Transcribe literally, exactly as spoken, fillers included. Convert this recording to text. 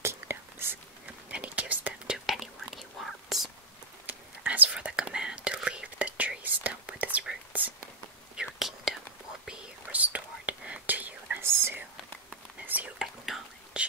Kingdoms, and he gives them to anyone he wants. As for the command to leave the tree stump with its roots, your kingdom will be restored to you as soon as you acknowledge.